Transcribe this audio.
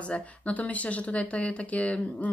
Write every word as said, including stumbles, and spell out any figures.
No to myślę, że tutaj to takie.